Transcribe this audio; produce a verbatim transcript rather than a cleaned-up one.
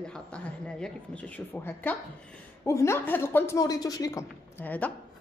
حاطاها هنايا كيف ما تشوفوا هكا. وهنا هاد القنت ما وريتوش لكم، هذا.